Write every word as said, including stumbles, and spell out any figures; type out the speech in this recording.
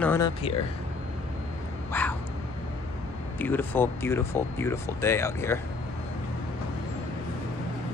On up here. Wow. Beautiful, beautiful, beautiful day out here.